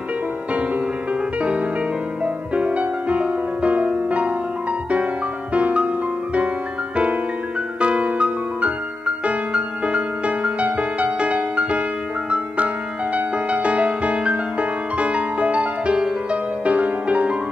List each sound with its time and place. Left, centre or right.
2.2 s music: right
5.5 s music: right
7.8 s music: right